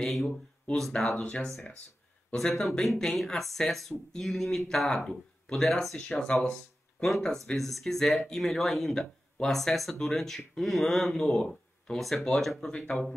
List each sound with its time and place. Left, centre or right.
0.0 s speech: centre
1.1 s speech: centre
2.3 s speech: centre
6.0 s speech: centre